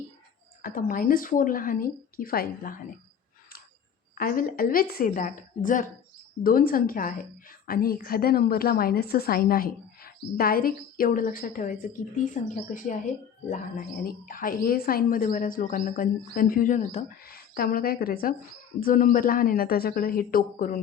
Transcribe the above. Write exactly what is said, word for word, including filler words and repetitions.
आता minus four लहान आहे की फाईव्ह लहान आहे? I will always say that जर दोन संख्या आहे आणि एखाद्या नंबरला मायनसचं साईन आहे, डायरेक्ट एवढं लक्षात ठेवायचं की ती संख्या कशी आहे? लहान आहे. आणि हा हे साईनमध्ये बऱ्याच लोकांना कन कन्फ्युजन होतं. त्यामुळे काय करायचं, जो नंबर लहान आहे ना, त्याच्याकडे हे टोक करून.